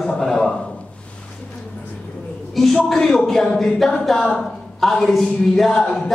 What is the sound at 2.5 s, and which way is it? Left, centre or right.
A man's voice, centre.